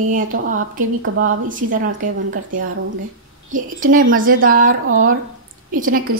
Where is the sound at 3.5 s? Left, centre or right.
Right.